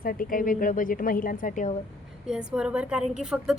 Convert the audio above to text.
साठी काही वेगळं बजेट महिलांसाठी हवं. येस, बरोबर, कारण की फक्त.